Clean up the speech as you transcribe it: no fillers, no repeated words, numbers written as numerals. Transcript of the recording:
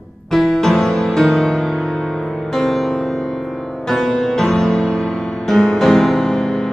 (no speech)